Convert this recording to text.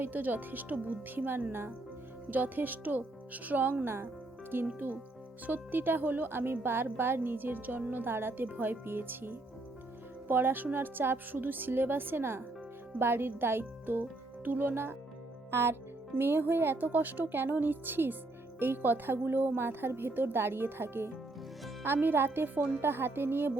হয়তো যথেষ্ট বুদ্ধিমান না, যথেষ্ট স্ট্রং না, কিন্তু সত্যিটা হলো আমি বারবার নিজের জন্য দাঁড়াতে ভয় পেয়েছি। পড়াশোনার চাপ শুধু সিলেবাসে না, বাড়ির দায়িত্ব, তুলনা আর মেয়ে হয়ে এত কষ্ট কেন নিচ্ছিস, এই কথাগুলোও মাথার ভেতর দাঁড়িয়ে থাকে। আমি রাতে ফোনটা হাতে নিয়ে।